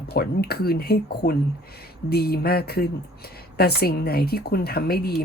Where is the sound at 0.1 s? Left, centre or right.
Left.